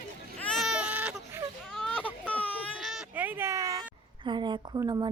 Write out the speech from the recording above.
এই দেখ। আর এখন আমার।